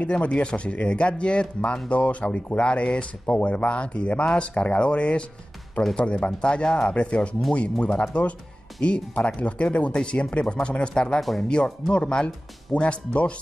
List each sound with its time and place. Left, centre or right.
0.0 s speech: left
11.1 s speech: centre
11.4 s speech: centre